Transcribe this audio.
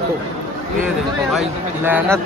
ये देखो भाई लानत।